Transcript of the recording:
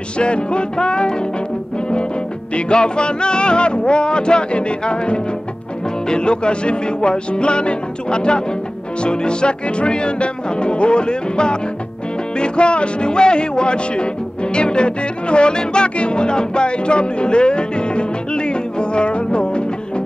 Said goodbye. The governor had water in the eye. It looked as if he was planning to attack. So the secretary and them had to hold him back. Because the way he watched it, if they didn't hold him back, he would have bite up the lady. Leave her alone.